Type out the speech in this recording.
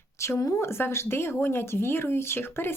Чому завжди гонять віруючих,